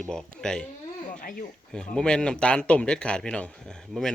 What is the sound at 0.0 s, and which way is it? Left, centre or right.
Speech, centre.